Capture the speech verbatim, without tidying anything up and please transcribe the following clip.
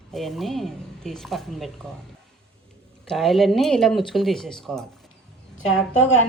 అవన్నీ తీసి పక్కన పెట్టుకోవాలి. కాయలన్నీ ఇలా ముచ్చుకులు తీసేసుకోవాలి. చాకుతో కానీ.